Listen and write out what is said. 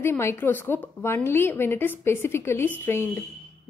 The microscope only when it is specifically stained.